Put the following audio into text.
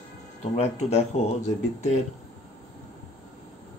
তোমরা একটু দেখো যে বৃত্তের